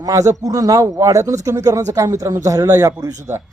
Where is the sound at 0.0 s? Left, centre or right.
Right.